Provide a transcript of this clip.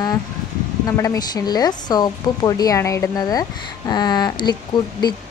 നമ്മുടെ മെഷീനിൽ സോപ്പ് പൊടിയാണ് ഇടുന്നത്. ലിക്വിഡ്.